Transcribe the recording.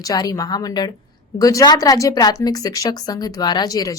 કર્મચારી મહામંડળ, ગુજરાત રાજ્ય પ્રાથમિક શિક્ષક સંઘ દ્વારા જે.